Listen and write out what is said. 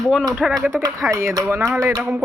বোন ওঠার আগে তোকে খাইয়ে দেবো, না হলে এরকম।